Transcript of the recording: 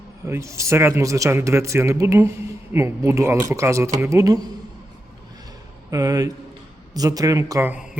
Всередину, звичайно, дивитися я не буду. Ну, буду, але показувати не буду. Затримка.